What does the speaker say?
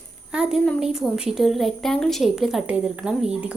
ആദ്യം നമ്മൾ ഈ ഫോം ഷീറ്റ് ഒരു റെക്റ്റാങ്കിൾ ഷേപ്പിൽ കട്ട് ചെയ്തെടുക്കണം. വീതി.